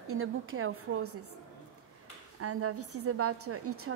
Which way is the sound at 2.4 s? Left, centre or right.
Right.